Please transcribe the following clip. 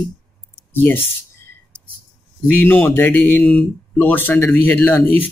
Yes, we know that in lower standard we had learned if